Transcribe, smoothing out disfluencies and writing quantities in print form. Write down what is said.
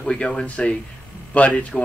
We go and see, but it's going.